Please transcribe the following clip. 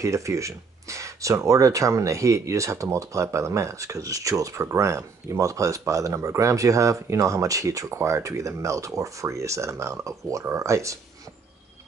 Heat of fusion. So in order to determine the heat, you just have to multiply it by the mass, because it's joules per gram. You multiply this by the number of grams you have, you know how much heat's required to either melt or freeze that amount of water or ice.